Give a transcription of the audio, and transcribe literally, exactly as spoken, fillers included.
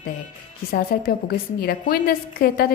네, 기사 살펴보겠습니다. 코인데스크에 따르면.